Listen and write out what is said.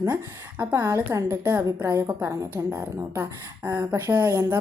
അപ്പോൾ ആൾ കണ്ടിട്ട് അഭിപ്രായമൊക്കെ പറഞ്ഞിട്ടുണ്ടായിരുന്നു കേട്ടോ. പക്ഷേ എന്താ.